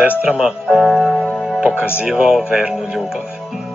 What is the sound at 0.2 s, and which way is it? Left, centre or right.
Speech, right.